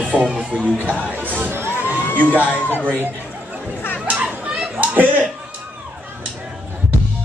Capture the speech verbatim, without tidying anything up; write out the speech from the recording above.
Performing for you guys. You guys are great. Hit it!